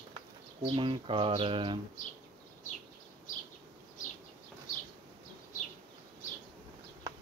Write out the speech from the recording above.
cu mâncare.